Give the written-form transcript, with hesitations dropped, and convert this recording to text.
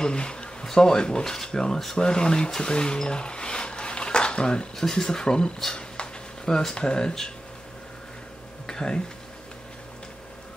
Than I thought it would, to be honest. Where do I need to be here? Right, so this is the front, first page. Okay.